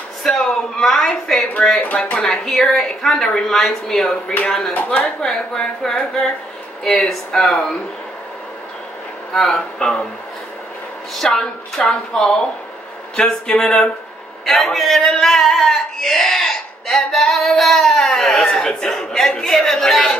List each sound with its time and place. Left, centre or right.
0.2 s a woman's voice: centre
4.7 s speech: left
5.0 s a woman's voice: centre
9.3 s a woman's voice: centre
11.1 s a woman's voice: centre